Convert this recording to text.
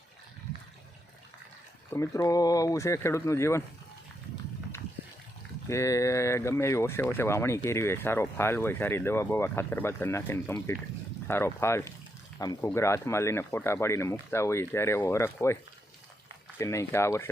તો મિત્રો, આવું છે ખેડૂતનું જીવન કે ગમે એવી ઓછે ઓછે વાવણી કરી હોય, સારો ફાલ હોય, સારી દવા બવા ખાતર બાતર નાખીને કમ્પ્લીટ સારો ફાલ, આમ ઘૂઘરા હાથમાં લઈને ફોટા પાડીને મૂકતા હોય ત્યારે એવો હરખ હોય કે નહીં કે આ વર્ષે.